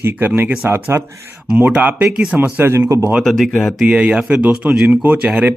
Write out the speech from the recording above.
ठीक करने के साथ साथ मोटापे की समस्या जिनको बहुत अधिक रहती है या फिर दोस्तों जिनको चेहरे।